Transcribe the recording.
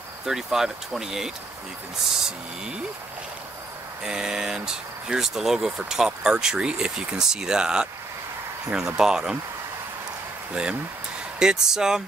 35 at 28, you can see. And here's the logo for Top Archery, if you can see that here on the bottom limb. It's